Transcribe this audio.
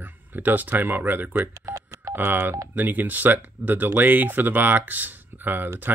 It does time out rather quick. Then you can set the delay for the Vox, the time.